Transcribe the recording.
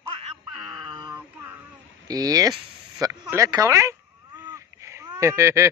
એ લે, ખવડાય.